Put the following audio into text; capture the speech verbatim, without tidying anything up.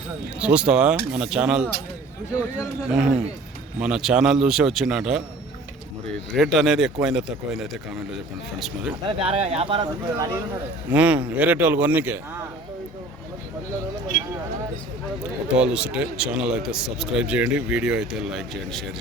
చూస్తావా మన ఛానల్? మ్మ్. మన ఛానల్ చూసే వచ్చిండట. మరి రేట్ అనేది ఎక్కువైందా తక్కువైందా అయితే కామెంట్లో చెప్పండి ఫ్రెండ్స్. మరి మ్మ్, వేరే వాళ్ళు కొన్నికే. కొత్త వాళ్ళు చూస్తుంటే ఛానల్ అయితే సబ్స్క్రైబ్ చేయండి, వీడియో అయితే లైక్ చేయండి, షేర్.